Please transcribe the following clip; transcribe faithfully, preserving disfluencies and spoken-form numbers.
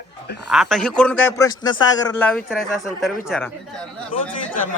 आता हे करून काय प्रश्न सागरला विचारायचा असेल तर विचारा. तोच विचारणार.